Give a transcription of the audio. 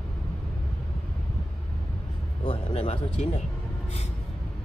Rồi em này mã số 9 này.